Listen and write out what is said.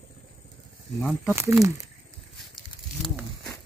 Mantap ini.